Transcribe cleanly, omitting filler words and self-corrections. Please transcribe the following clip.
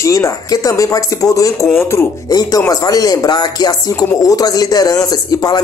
China, que também participou do encontro. Então, mas vale lembrar que assim como outras lideranças e parlamentares